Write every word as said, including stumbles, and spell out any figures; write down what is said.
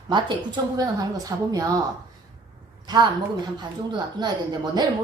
마트에 구천구백 원 하는 거 사보면 다 안 먹으면 한 반 정도 놔둬놔야 되는데 뭐 내일 모레.